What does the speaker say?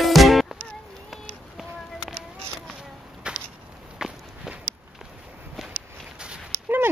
Naman.